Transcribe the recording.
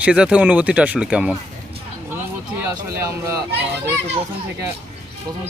সে যাতে অনুভূতিটা আসলে কেমন? অনুভূতি আসলে আমরা যেহেতু প্রথম।